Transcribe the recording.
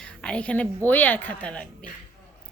আর এখানে বই আর খাতা রাখবে।